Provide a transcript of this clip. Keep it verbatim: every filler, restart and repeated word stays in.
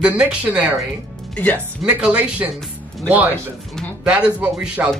The Nictionary. Yes. Nickelations. One. Mm-hmm. That is what we shall